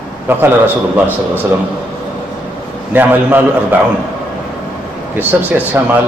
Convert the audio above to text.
फ़क़ाल रसूलुल्लाह सल्लल्लाहु अलैहि वसल्लम निअमल मालु अर्बउन, कि सबसे अच्छा माल।